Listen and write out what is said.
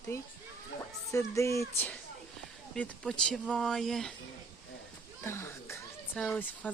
Сидить, відпочиває. Так, це ось.